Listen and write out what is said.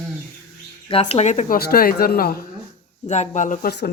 গাছ লাগাইতে কষ্ট হয় এই জন্য। যাক, ভালো করছো।